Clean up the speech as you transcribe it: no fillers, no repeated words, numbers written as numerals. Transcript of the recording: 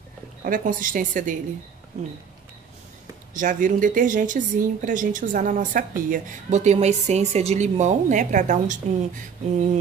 Olha a consistência dele. Já vira um detergentezinho pra gente usar na nossa pia. Botei uma essência de limão, né, pra dar um